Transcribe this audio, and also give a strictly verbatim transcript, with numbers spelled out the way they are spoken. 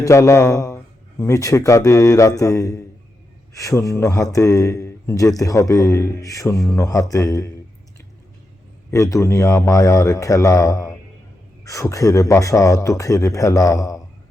জ্বালা মিছে কাঁদে রাতে, শূন্য হাতে যেতে হবে শূন্য হাতে। এ দুনিয়া মায়ার খেলা, সুখের বাসা দুঃখের ভেলা।